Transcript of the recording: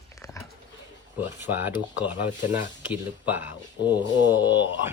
ค่ะ เปิดฝาดูก่อนว่ามันจะน่ากินหรือเปล่า โอ้โห